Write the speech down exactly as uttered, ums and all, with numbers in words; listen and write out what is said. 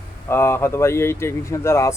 হয়তো বা এই টেকনিশিয়ান যারা আছে।